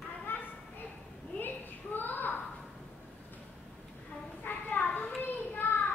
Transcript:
Агас ничго. Хамисачи адумида.